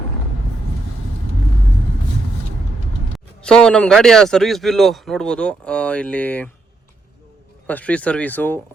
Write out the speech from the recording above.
So ನಮ್ಮ ಗಾಡಿಯ service bill ನೋಡ್ಬೋದು. ಇಲ್ಲಿ first free service.